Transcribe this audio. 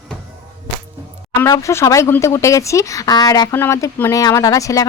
আমরা অবশ্য সবাই ঘুম থেকে উঠে গেছি। আর এখন আমাদের মানে আমার দাদা ছেলে।